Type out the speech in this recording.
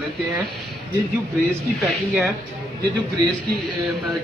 लेते हैं। ये जो ग्रेस की पैकिंग है, ये जो ग्रेस की।